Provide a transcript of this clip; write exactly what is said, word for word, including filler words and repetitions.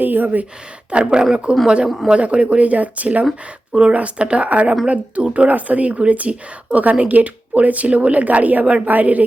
হবে। তারপর আমরা খুব মজা মজা করে করে যাচ্ছিলাম পুরো রাস্তাটা। আর আমরা দুটো রাস্তা দিয়ে ঘুরেছি। ওখানে গেট পড়েছিল বলে গাড়ি আবার বাইরে।